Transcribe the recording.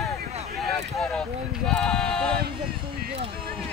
Telewizja przyjdzie.